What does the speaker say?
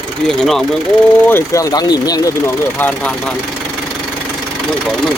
พี่ให้น้องเบิ่งโอ้ยเครื่องดังนิ่มแห้งเด้อพี่น้องเด้อผ่านผ่านผ่าน มันของมัน